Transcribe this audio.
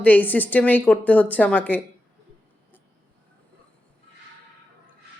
এই সিস্টেমেই করতে হচ্ছে আমাকে।